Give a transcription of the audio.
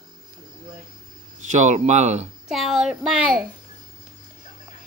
ចោលបាល់ ចោលបាល់។